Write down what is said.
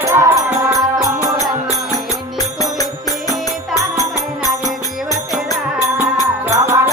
సొమ్ములన్నీ నీకు ఇచ్చి తానమైనది జీవతేదానా.